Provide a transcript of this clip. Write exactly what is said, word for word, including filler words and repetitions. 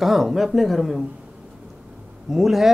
कहाँ हूँ मैं? अपने घर में हूँ। मूल है।